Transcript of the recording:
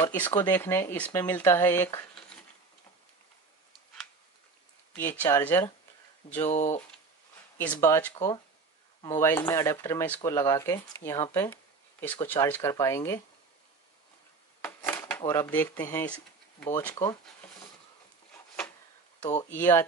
और इसको देखने इसमें मिलता है एक ये चार्जर, जो इस वॉच को मोबाइल में अडेप्टर में इसको लगा के यहाँ पे इसको चार्ज कर पाएंगे। और अब देखते हैं इस वॉच को, तो ये।